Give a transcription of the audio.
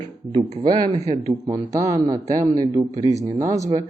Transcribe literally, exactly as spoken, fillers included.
Дуб Венге, дуб Монтана, темний дуб, різні назви.